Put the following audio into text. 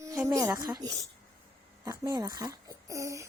ให้แม่เหรอคะ รักแม่เหรอคะ